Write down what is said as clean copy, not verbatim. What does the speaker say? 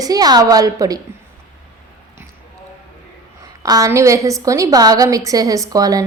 ఆవాల పొడి అన్నీ వేసేసుకొని బాగా మిక్స్ చేసేసుకోవాలండి.